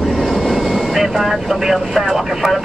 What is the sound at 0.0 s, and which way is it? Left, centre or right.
Speech, centre.